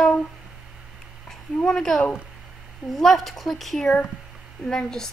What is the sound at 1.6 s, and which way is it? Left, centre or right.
A woman's voice, centre.